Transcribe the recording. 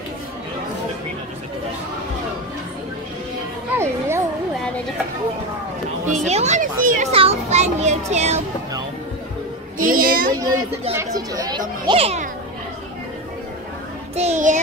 Hello, do you want to see yourself on YouTube? No. Do you? Yeah. Do you?